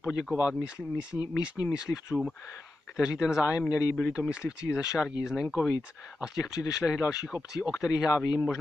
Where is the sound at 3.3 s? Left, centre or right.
Left.